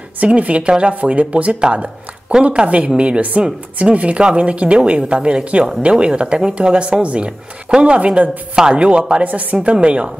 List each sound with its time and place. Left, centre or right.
0.3 s speech: right
1.7 s a sound: right
2.4 s a woman's voice: right
9.3 s speech: right
9.7 s a woman's voice: right